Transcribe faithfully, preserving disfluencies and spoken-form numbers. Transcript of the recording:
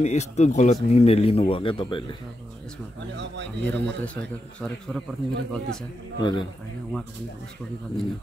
यस्तो गलत निर्णय लिनुभयो क्या तपाईँले? अब यसमा पनि मेरो मात्रै सर्वप्रथम मेरै गल्ती छ। हजुर। होइन, उहाँको पनि उसको पनि गल्ती।